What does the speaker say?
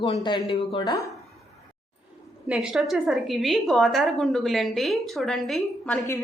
ఉంటాయండి ఇవి కూడా. నెక్స్ట్ వచ్చేసరికి ఇవి గోదావరి గుండుగులండి. చూడండి, మనకి.